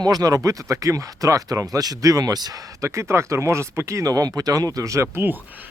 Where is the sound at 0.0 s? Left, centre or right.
Right.